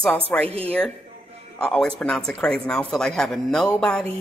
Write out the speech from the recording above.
Sauce right here. I always pronounce it crazy and I don't feel like having nobody.